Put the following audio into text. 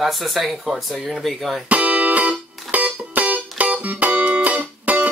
That's the second chord, so you're going to be going.